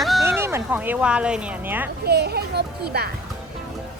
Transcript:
นี่นี่เหมือนของเอวาเลยเนี่ยอันเนี้ย โอเค ให้งบกี่บาท